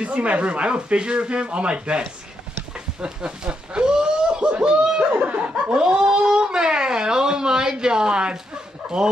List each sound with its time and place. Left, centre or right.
0.0 s speech: right
3.0 s a sound: right
5.7 s speech: right
5.9 s a sound: right
6.2 s speech: right
9.0 s speech: centre